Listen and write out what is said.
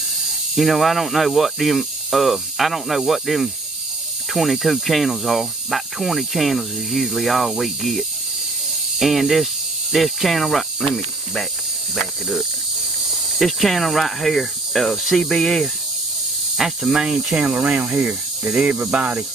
You know, I don't know what them 22 channels are. About 20 channels is usually all we get. And this channel right, let me back it up. This channel right here, CBS, that's the main channel around here that everybody